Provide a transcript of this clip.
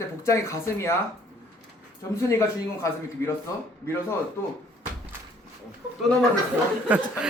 복장이 가슴이야. 점순이가 주인공 가슴 이렇게 밀었어. 밀어서 또 넘어졌어.